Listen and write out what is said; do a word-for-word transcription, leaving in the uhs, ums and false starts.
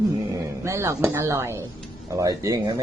อืม ไม่หรอกมันอร่อย อร่อยจริงนะ